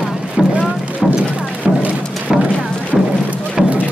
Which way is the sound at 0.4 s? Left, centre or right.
Centre.